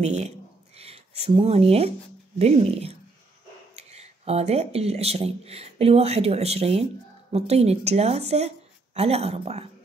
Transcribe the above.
8%. هذا 20. 21 مطيني 3 على 4.